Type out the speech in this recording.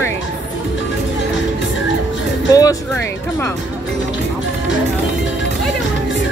Full screen. Come on.